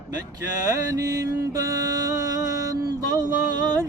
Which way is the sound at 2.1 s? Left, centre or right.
Right.